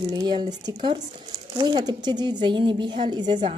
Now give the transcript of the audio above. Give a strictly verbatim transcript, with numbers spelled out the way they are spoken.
اللي هي ال stickers، وهتبتدي تزيني بيها الازازة.